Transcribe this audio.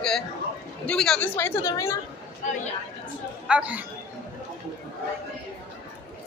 Good. Do we go this way to the arena? Oh, yeah, I think so. Okay.